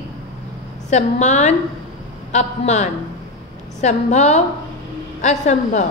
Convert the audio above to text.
सम्मान, अपमान, संभव, असंभव।